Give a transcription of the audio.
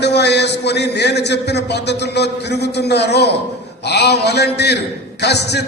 వేసుకొని నేను చెప్పిన పద్ధతుల్లో తిరుగుతున్నారో ఆ వాలంటీర్ ఖచ్చితంగా.